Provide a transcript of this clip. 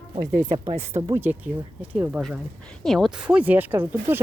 Ось дивіться, песто, будь-які, які ви бажаєте. Ні, от Фоззі, я ж кажу, тут дуже.